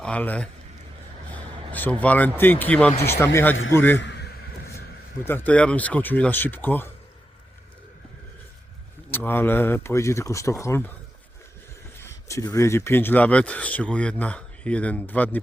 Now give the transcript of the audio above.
Ale są walentynki, mam gdzieś tam jechać w góry. Bo tak to ja bym skoczył na szybko. Ale pojedzie tylko Sztokholm. Czyli wyjedzie 5 lawet, z czego jedna, jeden, 2 dni.